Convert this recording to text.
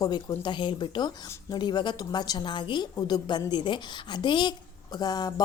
ಅಂತ ಹೇಳಿಬಿಟ್ಟು ನೋಡಿ, ಇವಾಗ ತುಂಬ ಚೆನ್ನಾಗಿ ಉದುಗ್ ಬಂದಿದೆ. ಅದೇ.